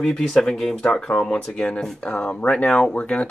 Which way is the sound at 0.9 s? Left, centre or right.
Centre.